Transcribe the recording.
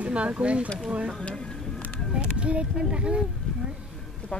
C'est ma con. Ouais. Je l'ai par là.